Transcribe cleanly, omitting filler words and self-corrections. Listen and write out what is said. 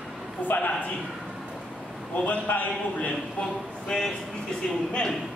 Pou fanatik. Ou konprann, pa gen pwoblèm. Bon, frè, piske se ou menm.